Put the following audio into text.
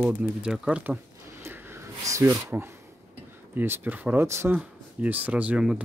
Холодная видеокарта. Сверху есть перфорация, есть разъемы.